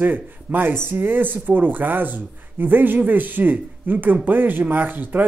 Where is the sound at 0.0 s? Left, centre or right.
Right.